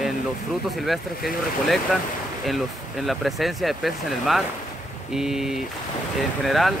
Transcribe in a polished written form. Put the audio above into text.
En los frutos silvestres que ellos recolectan, en la presencia de peces en el mar y en general.